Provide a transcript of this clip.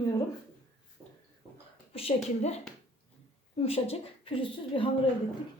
Bu şekilde yumuşacık, pürüzsüz bir hamur elde ettik.